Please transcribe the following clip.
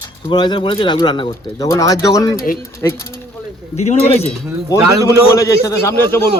Supervisor বলেছে ডালগুলো রান্না করতে, যখন আজ যখন দিদিমণি বলেছে। কোন দিদিমণি বলেছে? সাথে সামনে এসে বলুন।